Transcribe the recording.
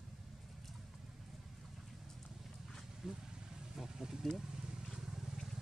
Oh, mati dia.